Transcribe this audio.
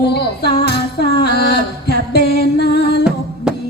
ซาซาแคบเบนาลบหนี